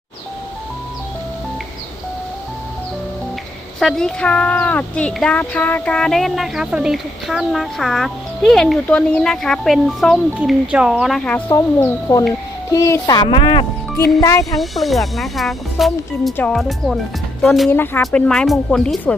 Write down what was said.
สวัสดีค่ะ จิดาภาการ์เด้นนะคะ สวัสดีทุกท่านนะคะ ที่เห็นอยู่ตัวนี้นะคะเป็นส้มกิมจอนะคะ ส้มมงคลที่สามารถกินได้ทั้งเปลือกนะคะ ส้มกิมจอทุกคน ตัวนี้นะคะเป็นไม้มงคลที่สวย